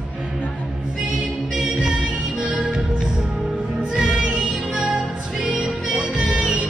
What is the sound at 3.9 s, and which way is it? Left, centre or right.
Music, centre.